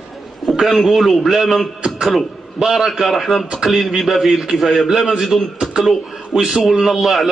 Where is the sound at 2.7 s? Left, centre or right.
Centre.